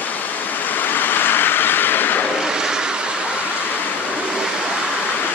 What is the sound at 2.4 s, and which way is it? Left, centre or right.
Vehicle, centre.